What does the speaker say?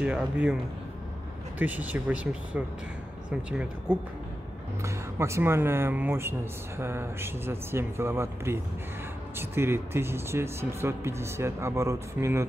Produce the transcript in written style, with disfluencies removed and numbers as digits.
Объем 1800 сантиметр куб. Максимальная мощность 67 киловатт при 4750 оборотов в минуту.